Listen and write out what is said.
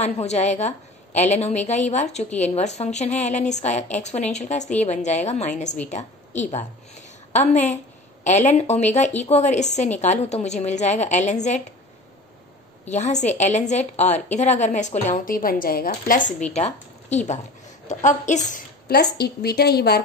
हो जाएगा L N omega ई बार, चूंकि इनवर्स फंक्शन है एल एन इसका एक्सपोनेंशियल का, इसलिए ये बन जाएगा माइनस बीटा ई बार। अब मैं L N omega ई को अगर इससे निकालूं तो मुझे मिल जाएगा L N Z, यहाँ से L N Z, और इधर अगर मैं इसको ले आऊँ तो ये बन जाएगा प्लस बीटा ई बार। तो अब इस प्लस बीटा ई बार।